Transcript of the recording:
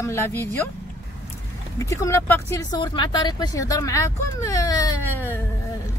من la vidéo. قلت لكم la partie اللي صورت مع طارق باش يهضر معاكم.